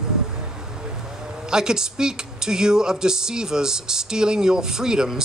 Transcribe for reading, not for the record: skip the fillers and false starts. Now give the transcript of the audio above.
I could speak to you of deceivers stealing your freedoms.